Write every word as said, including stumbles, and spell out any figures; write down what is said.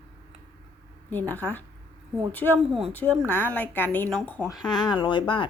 นี่นะคะ หูเชื่อมห่วงเชื่อมนะ รายการนี้น้องขอห้าร้อยบาท